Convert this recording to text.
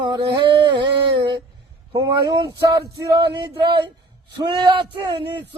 রে। হুমায়ুন স্যার চিরনিদ্রায় শুয়ে আছে।